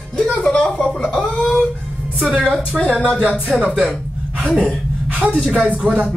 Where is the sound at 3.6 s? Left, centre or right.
Centre.